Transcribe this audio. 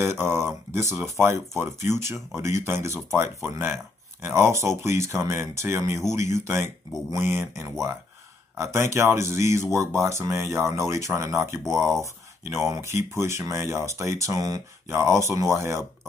This is a fight for the future, or do you think this is a fight for now? And also, please come in and tell me, who do you think will win and why? I thank y'all. This is Eazywork Boxing, man. Y'all know they trying to knock your boy off. You know, I'm going to keep pushing, man. Y'all stay tuned. Y'all also know I have